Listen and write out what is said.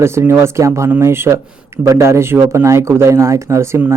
Srinivas camp, Hanumesh Bhandari, Shivappa Naik, Uday Naik, Narasimha.